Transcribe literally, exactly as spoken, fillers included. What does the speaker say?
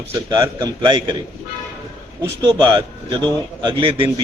سرکار کمپلائی کرے۔ اس توں بعد جدوں اگلے دن۔